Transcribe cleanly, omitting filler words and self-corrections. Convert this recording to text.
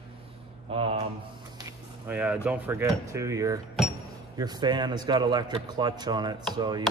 Oh yeah, don't forget too, your fan has got electric clutch on it, so you